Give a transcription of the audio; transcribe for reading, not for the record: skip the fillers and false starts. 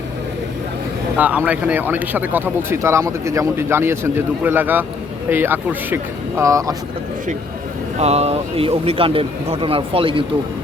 আমরা এখানে অনেকের সাথে কথা বলছি, তারা আমাদেরকে যেমনটি জানিয়েছেন যে দুপুরে লাগা এই আকস্মিক এই অগ্নিকাণ্ডের ঘটনার ফলে কিন্তু